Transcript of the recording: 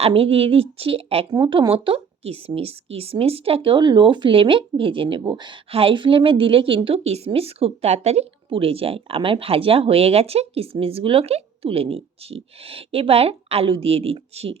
আমি দিয়ে দিচ্ছি এক মুঠো মতো কিশমিশ। কিশমিশটাকেও লো ফ্লেমে ভেজে নেব। হাই ফ্লেমে দিলে কিন্তু কিশমিশ খুব তাড়াতাড়ি পুড়ে যায়। আমার ভাজা হয়ে গেছে, কিশমিশগুলোকে তুলে নিচ্ছি। এবার আলু দিয়ে দিচ্ছি।